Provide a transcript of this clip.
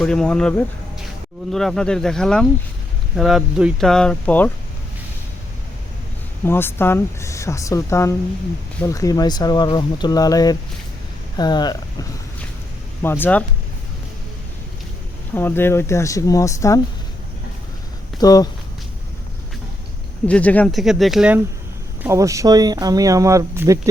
করি মহান রবের। বন্ধুরা, আপনাদের দেখালাম রাত 2টার পর মহাস্থান শাহ সুলতান বলখি মাই সারোয়ার রহমতুল্লাহ আলাইয়ের মাজার, আমাদের ঐতিহাসিক মহাস্থান। তো যে যেখান থেকে দেখলেন অবশ্যই আমি আমার ব্যক্তি।